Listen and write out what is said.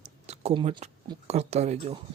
Comment કરતા રહેજો.